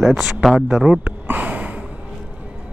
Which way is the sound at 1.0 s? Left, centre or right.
Right.